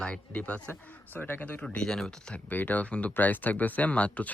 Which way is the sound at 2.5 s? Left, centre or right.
Left.